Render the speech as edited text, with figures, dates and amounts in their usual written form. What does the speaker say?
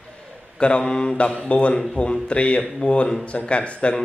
ក្រុម14ភូមិទ្រា4សង្កាត់ស្ទឹង។